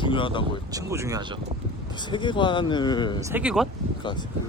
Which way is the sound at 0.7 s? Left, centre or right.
Centre.